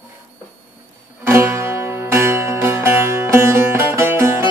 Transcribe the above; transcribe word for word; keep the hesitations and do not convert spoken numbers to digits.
(no speech)